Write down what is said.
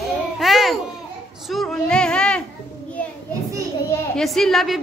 ها سور قلناه. ها ياسين. لا.